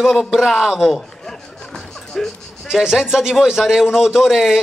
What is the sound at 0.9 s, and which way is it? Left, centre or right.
Music, centre.